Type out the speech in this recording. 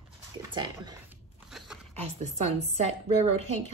Good time. As the sun set, Railroad Hank